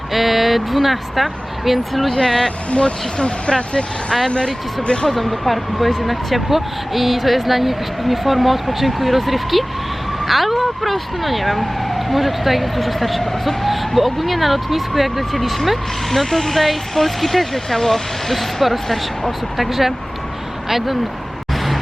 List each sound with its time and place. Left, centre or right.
0.1 s speech: centre
2.1 s speech: centre
2.6 s speech: left
5.0 s speech: centre